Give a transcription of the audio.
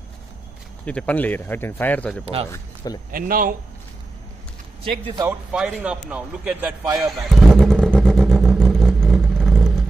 ಇತ್ತೆ ಪನ್ಲೆ ಇರ ಹಟ್ಟಿನ fire ತೋಜ ಪಲೆ. And now check this out, firing up now. Look at that fire back.